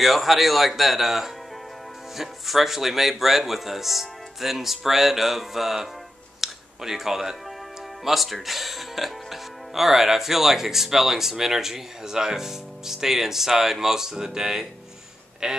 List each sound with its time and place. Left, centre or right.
0.0 s speech: centre
6.4 s music: centre
8.0 s a man's voice: centre